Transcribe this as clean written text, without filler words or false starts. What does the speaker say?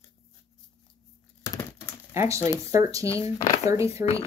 Actually, 13, 33